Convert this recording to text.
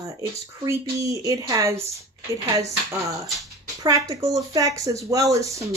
It's creepy. It has practical effects as well as some